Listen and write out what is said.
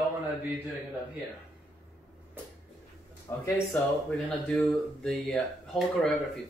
Don't want to be doing it up here. Okay, so we're gonna do the whole choreography.